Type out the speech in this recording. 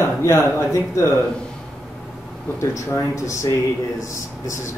Yeah, I think what they're trying to say is this is